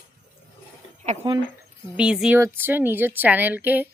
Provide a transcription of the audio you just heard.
এখন বিজি হচ্ছে নিজের চ্যানেলকে।